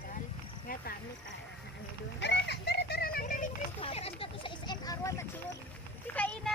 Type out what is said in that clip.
Nga tami tayo. Ano doon? Tara na, tara, tara na, dali, Christopher. Hasta to sa SNR, wa magsulod. Ti kaina.